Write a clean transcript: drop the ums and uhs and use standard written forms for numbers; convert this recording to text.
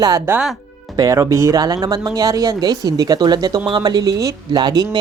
Lada. Pero bihira lang naman mangyari yan guys, hindi katulad nitong mga maliliit. Laging